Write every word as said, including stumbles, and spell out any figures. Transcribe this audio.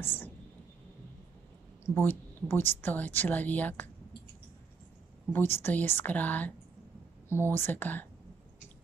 Будь, будь то человек, будь то искра, музыка.